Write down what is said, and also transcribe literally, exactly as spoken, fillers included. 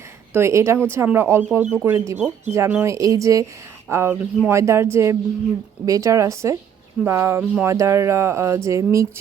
তো এটা হচ্ছে আমরা অল্প অল্প করে দিব, যেন এই যে ময়দার যে বেটার আছে বা ময়দার যে মিক্স।